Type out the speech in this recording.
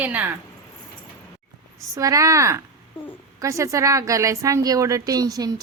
ना स्वरा, कशाचा राग आलाय सांग, एवढं टेन्शन.